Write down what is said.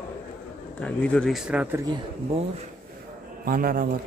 Так, video registratorga bor. Panorama.